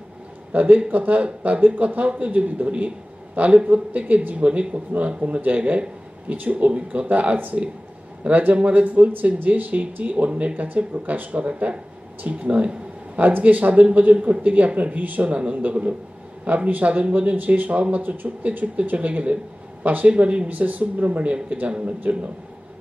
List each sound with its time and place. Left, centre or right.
0.5 s speech: right
13.2 s speech: right
15.2 s speech: right
18.0 s speech: right
20.1 s speech: right
20.4 s speech: right